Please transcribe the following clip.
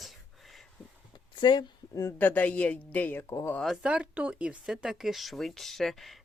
Це додає деякого азарту і все-таки швидше.